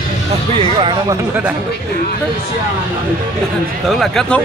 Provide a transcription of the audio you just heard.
Quý vị các bạn thân mến, đang tưởng là kết thúc.